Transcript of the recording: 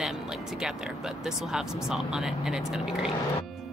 Them like together, but this will have some salt on it and it's gonna be great.